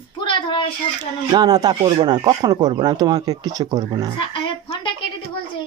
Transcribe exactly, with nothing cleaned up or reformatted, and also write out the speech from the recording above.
পুরা ধরা সব কেন? না না, তা করবো না, কখনো করবো না, আমি তোমাকে কিছু করবো না। ফোনটা কেটে দিয়ে বলছে।